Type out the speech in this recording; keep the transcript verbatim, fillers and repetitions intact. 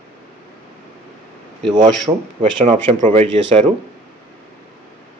ఇది washroom, western option provide చేశారు.